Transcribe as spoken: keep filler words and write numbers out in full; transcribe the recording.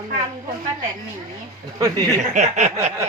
พาลุงพลป้าแตนหนี